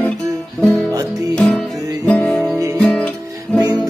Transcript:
අතීතයේ.